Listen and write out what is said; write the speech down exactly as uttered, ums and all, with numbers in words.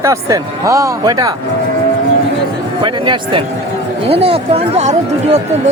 আসছেন? হ্যাঁ। কয়টা কয়টা নিয়ে আসছেন? এখানে একটা আনছে, আরো দুটো হচ্ছে।